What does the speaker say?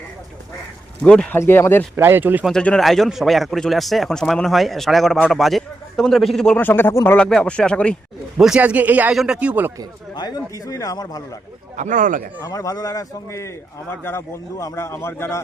Good. আজকে আমাদের প্রায় 40-50 জনের আয়োজন, সবাই এক এক করে চলে আসছে। এখন সময় মনে হয় 11:30 12টা বাজে। তো বন্ধুরা, বেশি কিছু বলবো না, সঙ্গে থাকুন, ভালো লাগবে অবশ্যই আশা করি। বলছি আজকে এই আয়োজনটা কি উপলক্ষে? আয়োজন কিছুই না, আমার ভালো লাগা। আপনার ভালো লাগে? আমার ভালো লাগার সঙ্গে আমার যারা বন্ধু, আমার যারা।